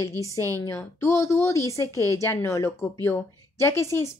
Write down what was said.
El diseño, Duo Duo dice que ella no lo copió, ya que se inspiró.